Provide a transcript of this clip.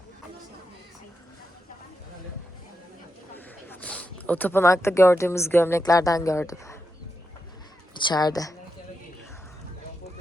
O tapınakta gördüğümüz gömleklerden gördüm. İçeride.